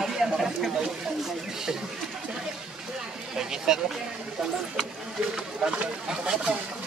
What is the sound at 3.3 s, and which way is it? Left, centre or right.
Speech, centre.